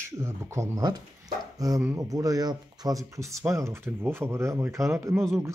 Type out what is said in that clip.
Bekommen hat. Obwohl er ja quasi plus 2 hat auf den Wurf, aber der Amerikaner hat immer so Glück.